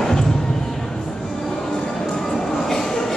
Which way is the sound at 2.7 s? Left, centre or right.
Centre.